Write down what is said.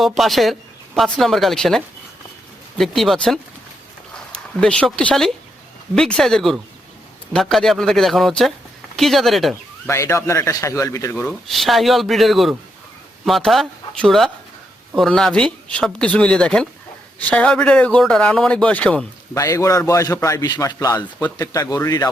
পাশের 5 নম্বর কালেকশনে দেখতেই পাচ্ছেন বেশ শক্তিশালী বিগ সাইজের গরু, ধাক্কা দিয়ে আপনাদেরকে দেখানো হচ্ছে। কি জাতের এটা? ভাই, এটা আপনার একটা শাহিওয়াল বিটের গরু। শাহিওয়াল ব্রিডের গরু। মাথা, চূড়া, ওর নাভি সবকিছু মিলিয়ে দেখেন। শাহিওয়াল ব্রিডের এই গরুটার আনুমানিক বয়স কেমন? ভাই, এই গরুর বয়সও প্রায় 20 মাস প্লাস। প্রত্যেকটা গরুরই।